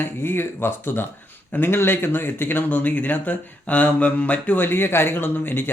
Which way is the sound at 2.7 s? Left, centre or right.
Left.